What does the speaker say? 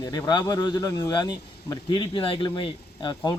రేపు రాబోయే రోజుల్లో నువ్వు కానీ మరి టీడీపీ నాయకులపై కౌంటర్.